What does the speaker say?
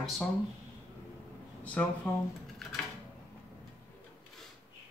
Samsung cell phone.